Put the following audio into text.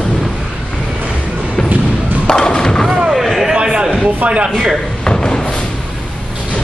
We'll find out here.